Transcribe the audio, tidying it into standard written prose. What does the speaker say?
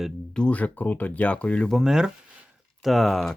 Дуже круто, дякую, Любомир. Так.